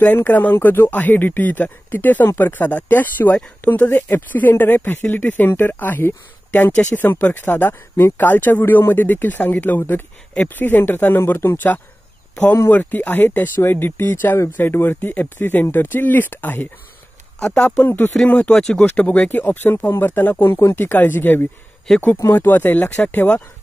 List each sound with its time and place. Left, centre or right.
0.3 s speech: left
17.6 s speech: left
18.6 s speech: centre
18.9 s speech: left
20.5 s speech: left
22.8 s speech: left